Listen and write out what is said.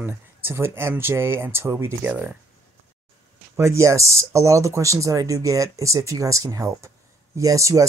To put MJ and Tobey together. But yes, a lot of the questions that I do get is if you guys can help. Yes, you guys.